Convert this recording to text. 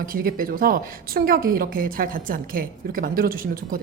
길게 빼줘서 충격이 이렇게 잘 닿지 않게 이렇게 만들어주시면 좋거든요.